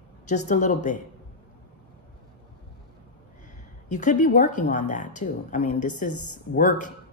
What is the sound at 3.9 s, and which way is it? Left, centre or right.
Speech, left.